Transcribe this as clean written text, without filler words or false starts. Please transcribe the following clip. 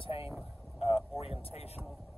Maintain orientation.